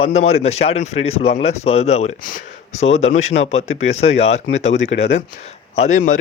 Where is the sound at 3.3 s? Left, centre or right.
Left.